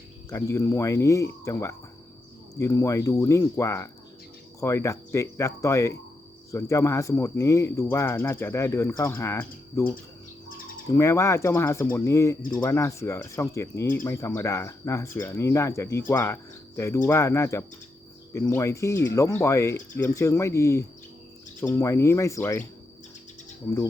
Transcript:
การยืนมวยนี้จังหวะ ยืนมวยดูนิ่งกว่า คอยดักเตะดักต่อย ส่วนเจ้ามหาสมุทรนี้ดูว่าน่าจะได้เดินเข้าหาดู ถึงแม้ว่าเจ้ามหาสมุทรนี้ดูว่าหน้าเสือช่องเจ็ดนี้ไม่ธรรมดา หน้าเสือนี้น่าจะดีกว่า แต่ดูว่าน่าจะเป็นมวยที่ล้มบ่อยเหลี่ยมเชิงไม่ดี ทรงมวยนี้ไม่สวย ผมดู